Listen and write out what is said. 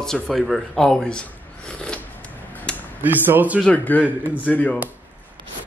Seltzer flavor, always. These seltzers are good, en serio.